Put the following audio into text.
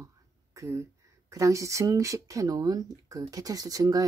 그 당시 증식해 놓은 그 개체수 증가해.